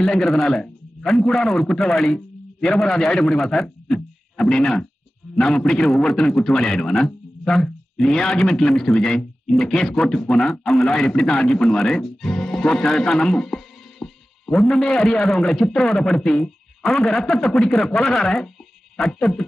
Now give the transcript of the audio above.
இல்லைங்கிறதுனால கண்கூடான ஒரு குற்றவாளி நிரபராதி ஆயிட முடியுமா சார்? அப்படின்னா நாம பிடிக்கிற ஒவ்வொருத்தனும் குற்றவாளி ஆயிடுவானா? சார், இது ஏன் ஆர்குமெண்ட் இல்ல மிஸ்டர் விஜய். இந்த கேஸ் கோர்ட்டுக்கு போனா அவங்க லாயர் எப்படி தான் ஆர்கியூ பண்ணுவாரு, கோர்ட் அதை தான் நம்பும். ஒண்ணுமே அறியாதவங்களை சித்திரவதைப்படுத்தி அவங்க ரத்தத்தை குடிக்கிற கொலகார சட்டத்துக்கு.